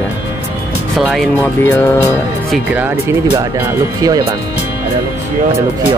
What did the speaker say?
Selain mobil Sigra, di sini juga ada Luxio ya Bang? Ada Luxio. Ada Luxio.